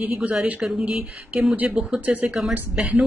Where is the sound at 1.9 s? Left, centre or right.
Right.